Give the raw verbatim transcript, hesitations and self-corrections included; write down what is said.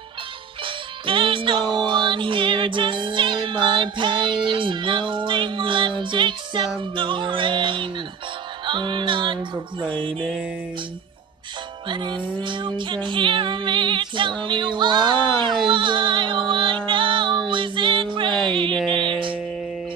There's no one here to see my pain, no one left except the rain. I'm not complaining. But if you can hear me, tell me why, why, why now is it raining?